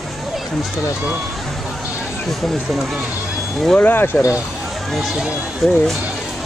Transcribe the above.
5000؟ شو 5000؟ ولا 10. يا سلام. إيه.